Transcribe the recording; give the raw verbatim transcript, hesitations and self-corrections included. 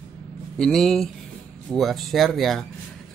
Ini gua share ya.